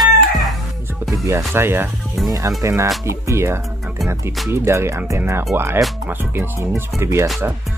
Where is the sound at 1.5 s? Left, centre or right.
Right.